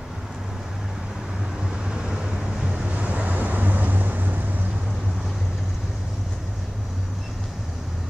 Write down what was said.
(no speech)